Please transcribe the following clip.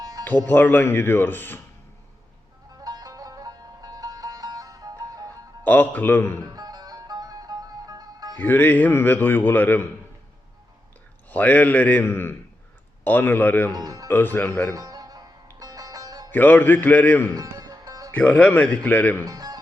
Toparlan gidiyoruz. Aklım, yüreğim ve duygularım, hayallerim, anılarım, özlemlerim, gördüklerim, göremediklerim.